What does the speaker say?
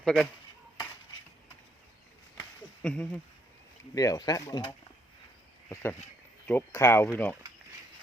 ซะกัน อื้อหือ เดี๋ยวซะ ว่าซั่นจบข่าวพี่น้อง